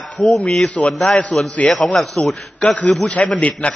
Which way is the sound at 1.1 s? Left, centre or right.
Left.